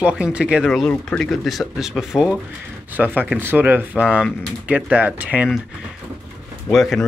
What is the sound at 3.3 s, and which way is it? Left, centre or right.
Speech, right.